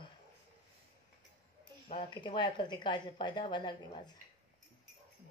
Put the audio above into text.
बघा किती माया करते काजल, पाय दाबा लागले माझं.